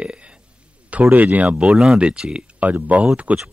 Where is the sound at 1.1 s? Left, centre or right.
Right.